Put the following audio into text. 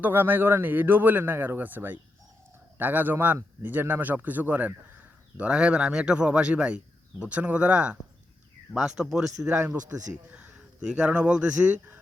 কামাই করেন এটাও বললেন না কারো কাছে ভাই। টাকা জমান, নিজের নামে সব কিছু করেন, ধরা খাইবেন। আমি একটা প্রবাসী ভাই, বুঝছেন কথাটা? বাস্তব পরিস্থিতিটা আমি বুঝতেছি, তো এই কারণে বলতেছি।